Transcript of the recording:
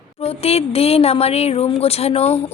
প্রতিদিন আমার এই রুম গোছানো।